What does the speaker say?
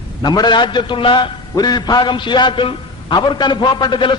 നമ്മുടെ രാജ്യത്തുള്ള ഒരു വിഭാഗം ഷിയാക്കൾ അവർക്ക് അനുഭവപ്പെട്ട ചില